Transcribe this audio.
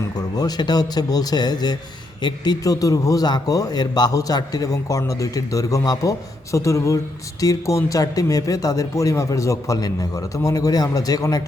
করব। সেটা হচ্ছে বলছে যে একটি চতুর্ভুজ আঁকো, এর বাহু চারটির এবং কর্ণ দুইটির দৈর্ঘ্য মাপো, চতুর্ভুজটির কোণ চারটি মেপে তাদের পরিমাপের যোগফল নির্ণয় করো। তো মনে করি আমরা যে কোনো একটা